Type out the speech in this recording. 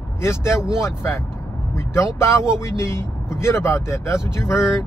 It's that want factor. We don't buy what we need. Forget about that. That's what you've heard.